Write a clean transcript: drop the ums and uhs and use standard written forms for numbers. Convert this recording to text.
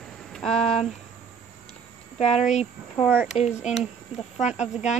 Battery port is in the front of the gun.